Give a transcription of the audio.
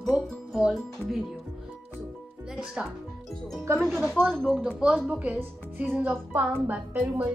Book haul video. So let's start. So coming to the first book is Seasons of Palm by Perumal